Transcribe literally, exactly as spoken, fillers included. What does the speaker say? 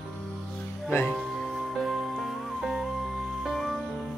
नहीं।